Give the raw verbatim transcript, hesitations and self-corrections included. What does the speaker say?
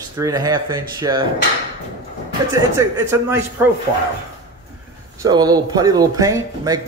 Three and a half inch. Uh, it's a, it's a, it's a nice profile. So a little putty, a little paint, make.